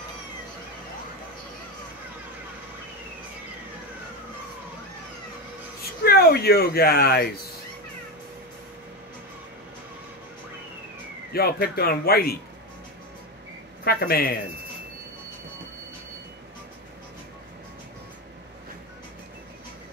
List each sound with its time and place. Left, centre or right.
5.8 s speech: left
11.3 s speech: left
13.8 s speech: left